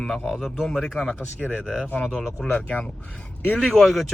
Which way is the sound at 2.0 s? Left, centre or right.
Centre.